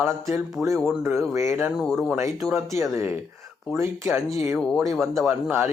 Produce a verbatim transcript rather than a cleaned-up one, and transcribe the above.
காலத்தில் புலி ஒன்று வேடன் ஒருவனைத் துரத்தியது. புலிக்கு அஞ்சி ஓடி வந்தவன்.